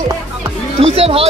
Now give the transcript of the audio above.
তুইছে ভাই।